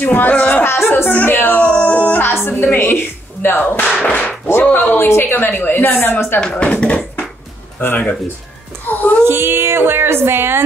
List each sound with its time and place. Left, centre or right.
0.0 s a sound: left
0.7 s music: left
2.4 s a woman's voice: left
4.0 s whip: left
4.7 s a woman's voice: left
6.4 s speech: centre
8.8 s a child's voice: left
9.2 s speech: right